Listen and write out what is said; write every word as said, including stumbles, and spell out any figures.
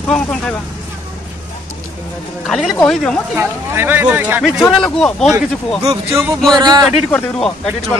କଣ କଣ ଖାଇବା? ଖାଲି ଖାଲି କହିଦିଅ ମ, ମିଛ ନେଲେ କୁହ, ବହୁତ କିଛି କୁହ। ଗୁପଚୁପ, ବରା। ଏଡିଟ୍ କରିଦେବି, ରୁହ, ଏଡିଟ୍।